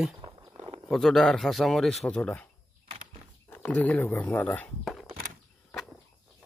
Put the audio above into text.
কতটা আর কাঁচামরিচ কতটা, দেখিলাউক্কা আপনারা।